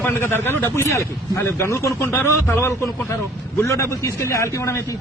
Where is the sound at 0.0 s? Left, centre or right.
Left.